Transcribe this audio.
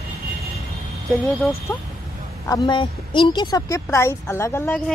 चलिए दोस्तों, अब मैं इनके सबके प्राइस अलग अलग हैं।